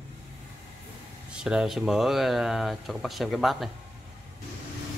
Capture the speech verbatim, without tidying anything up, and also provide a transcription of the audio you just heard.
Sau đây em sẽ mở cho các bác xem cái bát này.